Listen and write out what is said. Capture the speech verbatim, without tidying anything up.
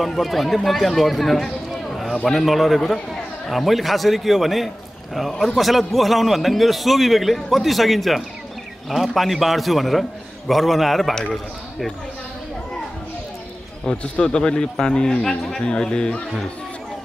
लड्नुपर्छ भन्ने म त्यहाँ लड्दिनँ भनेर नलडेको र मैले खास गरी के हो भने अरू कसैलाई दोष लाउनु भन्दा पनि मेरो स्वविवेकले कति सकिन्छ पानी बाँड्छु भनेर घर बनाएर बाँडेको छ। त्यही जस्तो तपाईँले यो पानी चाहिँ अहिले।